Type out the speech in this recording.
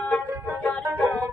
তোমার।